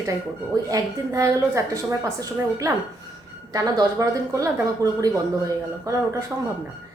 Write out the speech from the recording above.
সেটাই করবো। ওই একদিন দেখা গেলো 4টার সময় 5টার সময় উঠলাম, টানা 10-12 দিন করলাম, তারপর পুরোপুরি বন্ধ হয়ে গেল, কারণ ওটা সম্ভব না।